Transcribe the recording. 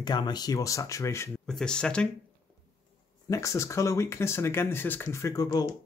Gamma, hue or saturation with this setting. Next is color weakness, and again this is configurable.